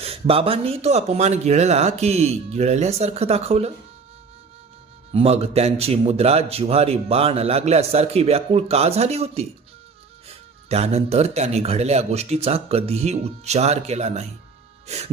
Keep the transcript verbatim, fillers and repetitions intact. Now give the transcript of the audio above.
बाबांनी तो अपमान गिळला की गिळल्यासारखं दाखवलं? मग त्यांची मुद्रा जिव्हारी बाण लागल्यासारखी व्याकुळ का झाली होती? त्यानंतर त्यांनी घडल्या गोष्टीचा कधीही उच्चार केला नाही.